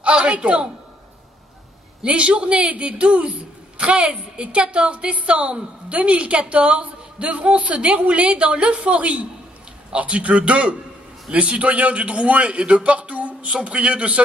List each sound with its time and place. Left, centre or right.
0.0 s a man's voice: right
2.0 s a woman's voice: right
13.5 s a man's voice: right